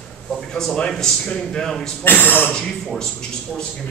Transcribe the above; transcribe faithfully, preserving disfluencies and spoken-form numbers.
But because Alank is spinning down, he's pulling a lot of G-force, which is forcing him